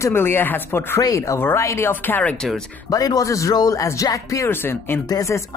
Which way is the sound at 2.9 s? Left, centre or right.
Left.